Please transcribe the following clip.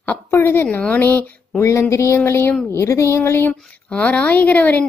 அப்பொழுது நானே உள்ளந்திரியங்களையும் இருதயங்களையும் ஆராய்கிறவர்.